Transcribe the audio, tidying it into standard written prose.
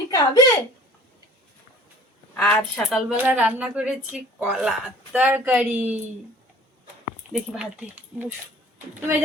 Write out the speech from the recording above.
খাবে? আর সকালবেলা রান্না করেছি কলা তরকারি। দেখি ভাত দে, বসো। তুমি।